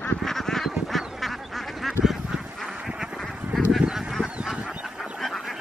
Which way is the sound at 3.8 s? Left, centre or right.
Centre.